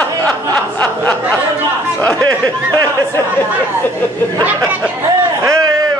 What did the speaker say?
Ei,